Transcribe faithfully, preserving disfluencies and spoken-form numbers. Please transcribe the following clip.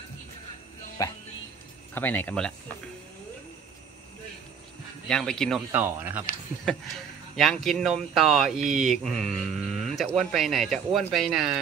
ไป เข้าไปไหนกันหมดแล้ว ยังไปกินนมต่อนะครับ ยังกินนมต่ออีก อืมจะอ้วนไปไหน จะอ้วนไปไหน